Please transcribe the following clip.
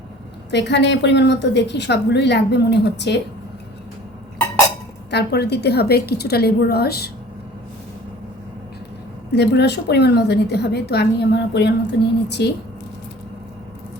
তো এখানে পরিমাণ মতো দেখি সবগুলোই লাগবে মনে হচ্ছে। তারপরে দিতে হবে কিছুটা লেবুর রস। লেবুর রসও পরিমাণ মতো নিতে হবে, তো আমি আমার পরিমাণ মতো নিয়ে নিচ্ছি।